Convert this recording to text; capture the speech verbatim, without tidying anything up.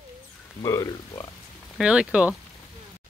Butterfly. Really cool.